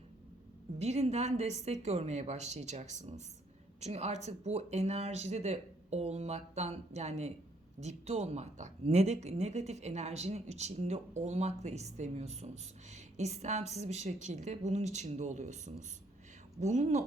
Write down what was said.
Birinden destek görmeye başlayacaksınız. Çünkü artık bu enerjide de olmaktan, yani dipte olmaktan, negatif enerjinin içinde olmak da istemiyorsunuz. İstemsiz bir şekilde bunun içinde oluyorsunuz. Bununla